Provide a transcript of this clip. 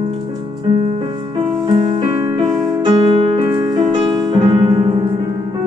(no speech)